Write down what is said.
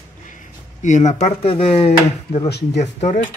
Y en la parte de los inyectores,